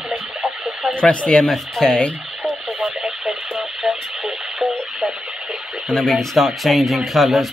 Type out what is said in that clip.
Press the MFK, and then we can start changing colours.